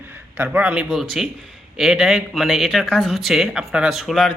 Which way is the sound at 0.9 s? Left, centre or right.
Centre.